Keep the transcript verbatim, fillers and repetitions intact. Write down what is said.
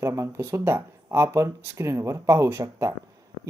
क्रमांकसुद्धा आपण स्क्रीनवर पाहू शकता.